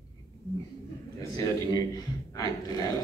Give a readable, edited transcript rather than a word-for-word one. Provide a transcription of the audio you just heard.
Jeg sætter de nye. Nej, den er.